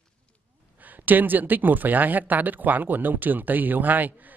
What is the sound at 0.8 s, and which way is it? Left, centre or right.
A man's voice, right.